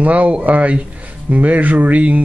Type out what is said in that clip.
Now I measuring.